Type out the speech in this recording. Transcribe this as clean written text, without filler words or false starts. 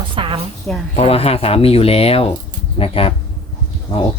3 จ้ะ เพราะว่า 53 มีอยู่แล้วนะครับ อ๋อโอ